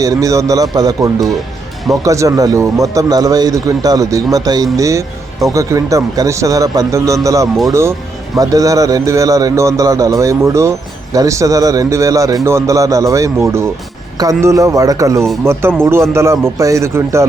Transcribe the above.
811. మొక్కజొన్నలు మొత్తం 45 క్వింటాలు దిగుమతి అయింది. ఒక క్వింటం కనిష్ట ధర 1903, మధ్య ధర 2243, గరిష్ట ధర 2243. కందుల వడకలు మొత్తం 335 క్వింటాలు.